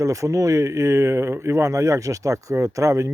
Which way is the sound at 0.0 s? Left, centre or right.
Right.